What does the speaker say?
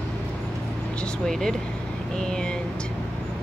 I just waited, and